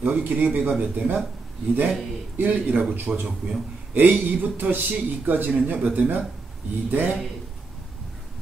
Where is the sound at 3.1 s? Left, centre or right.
Centre.